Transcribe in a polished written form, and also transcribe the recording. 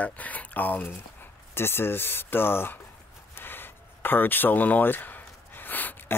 This is the purge solenoid.